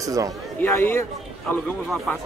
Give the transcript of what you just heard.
Decisão. E aí, alugamos um apartamento.